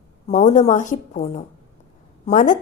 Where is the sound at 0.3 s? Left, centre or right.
Left.